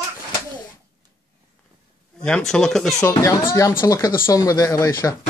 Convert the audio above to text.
You have to look at the sun. You have to look at the sun with it, Alicia.